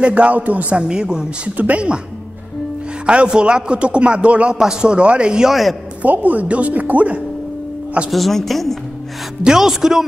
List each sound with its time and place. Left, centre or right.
0.0 s a man's voice: right
3.1 s a man's voice: centre
5.5 s speech: centre
6.0 s speech: right
8.1 s speech: centre
9.4 s a man's voice: centre